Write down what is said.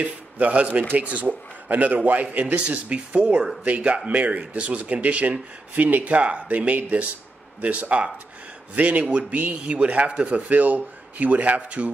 If the husband takes another wife, and this is before they got married, this was a condition, fin nikah, they made this act, then it would be, he would have to fulfill, he would have to